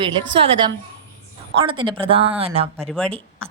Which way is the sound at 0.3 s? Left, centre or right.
Centre.